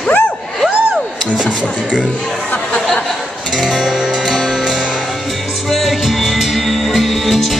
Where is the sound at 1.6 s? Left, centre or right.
Right.